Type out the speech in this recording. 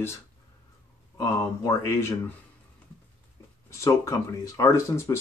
Or Asian soap companies. Artisan